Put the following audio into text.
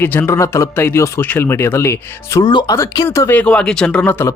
ಜನರನ್ನ ತಲುಪ್ತಾ ಇದೆಯೋ ಸೋಷಿಯಲ್ ಮೀಡಿಯಾದಲ್ಲಿ, ಸುಳ್ಳು ಅದಕ್ಕಿಂತ ವೇಗವಾಗಿ ಜನರನ್ನ ತಲುಪ್ತಾ.